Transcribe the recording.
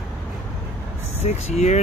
6 years.